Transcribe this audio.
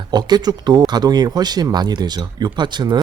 어깨 쪽도 가동이 훨씬 많이 되죠. 이 파츠는.